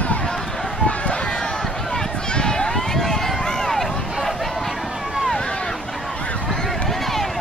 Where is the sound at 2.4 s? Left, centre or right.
Left.